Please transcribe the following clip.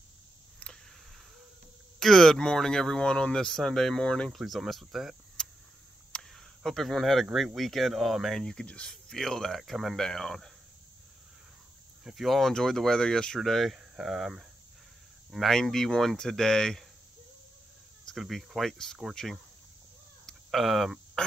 Good morning, everyone, on this Sunday morning. Please don't mess with that. Hope everyone had a great weekend. Oh, man, you could just feel that coming down. If you all enjoyed the weather yesterday, 91 today. It's going to be quite scorching.